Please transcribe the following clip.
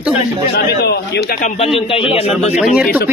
Sabi ko, yung kakambal yung kay Ian nandun sa 1 year to.